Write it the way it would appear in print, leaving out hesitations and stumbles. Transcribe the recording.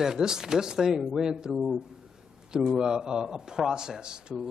This thing went through a process to